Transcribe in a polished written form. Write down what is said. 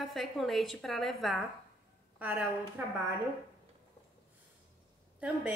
Café com leite para levar para o trabalho. Também.